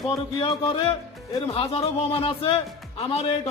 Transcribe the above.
পরকীয়াও করে, এরকম হাজারো প্রমাণ আছে। আমার এই।